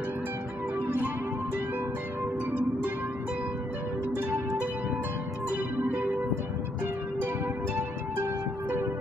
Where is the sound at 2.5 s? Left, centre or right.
Right.